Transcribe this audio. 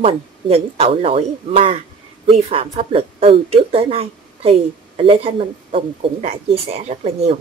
Mình, những tội lỗi mà vi phạm pháp luật từ trước tới nay thì Lê Thanh Minh Tùng cũng đã chia sẻ rất là nhiều.